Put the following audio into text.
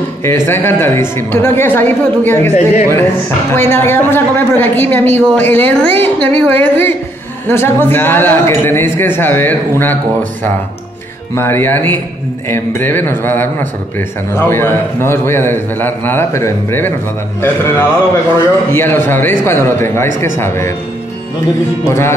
Está encantadísima. Tú no quieres salir, pero tú quieres que esté. Bueno. Pues nada, que vamos a comer porque aquí mi amigo el R, mi amigo R, nos ha cocinado. Nada, que tenéis que saber una cosa. Mariani en breve nos va a dar una sorpresa. No os voy a desvelar nada, pero en breve nos va a dar una sorpresa. Estrenará lo que corrió. Y ya lo sabréis cuando lo tengáis que saber. Pues nada.